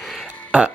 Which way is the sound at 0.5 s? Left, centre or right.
Right.